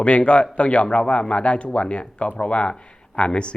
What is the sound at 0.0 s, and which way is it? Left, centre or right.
Speech, left.